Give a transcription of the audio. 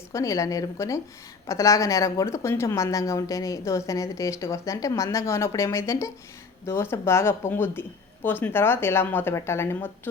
ఇలా నెరుముకొని పతలాగా నెరగకూడదు, కొంచెం మందంగా ఉంటేనే దోశ అనేది టేస్ట్గా వస్తుంది. అంటే మందంగా ఉన్నప్పుడు ఏమైందంటే దోశ బాగా పొంగుద్ది. పోసిన తర్వాత ఇలా మూత పెట్టాలండి.